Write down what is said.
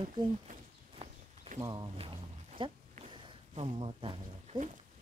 くん、ももちゃん、もも太郎くん。